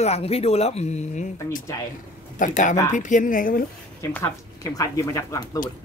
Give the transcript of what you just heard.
หลังพี่ดูแล้ว ตั้งใจ ตะกามันพี่เพี้ยนไงก็ไม่รู้ เข็มขัดหยิบมาจากหลังตูด